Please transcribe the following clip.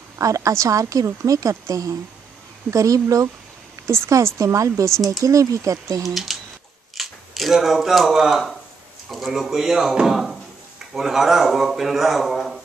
और अचार के रूप में करते हैं। गरीब लोग इसका इस्तेमाल बेचने के लिए भी करते हैं। इधर रौता हुआ, आपका लोकैया हुआ, ओलहारा हुआ, पेंड्रा हुआ।